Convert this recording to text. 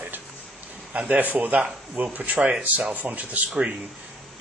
And therefore that will portray itself onto the screen.